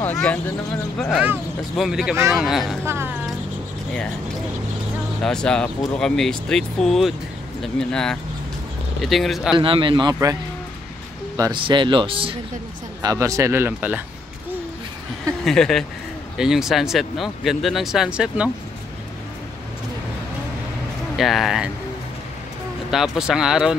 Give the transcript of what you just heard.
Ganda naman ng bag. Tapos bumili kami ng ayan. Tapos puro kami street food. Alam niyo na. Ito yung result namin, mga pre. Barcelos. Ah, Barcelo lang pala. Yan yung sunset, no? Ganda ng sunset, no? Yan. Tapos ang araw.